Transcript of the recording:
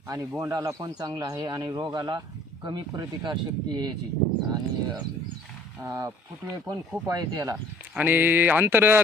आणि बोंडाला पण चांगलं आहे आणि रोगाला कमी प्रतिकारशक्ती आहे याची आणि फुटवे पण खूप आहेत याला. आणि अंतर.